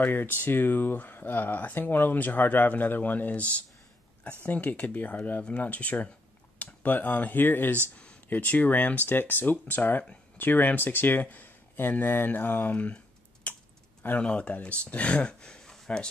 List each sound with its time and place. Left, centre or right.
0.0 s speech: left
12.7 s typing: left
14.2 s speech: left